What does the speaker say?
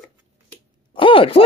Oh,